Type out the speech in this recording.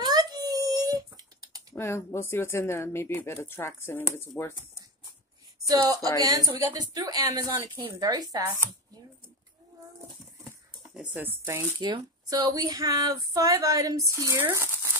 Doggy! Well, we'll see what's in there. Maybe if it attracts him, if it's worth. So, again, so we got this through Amazon. It came very fast. It says thank you. So we have 5 items here.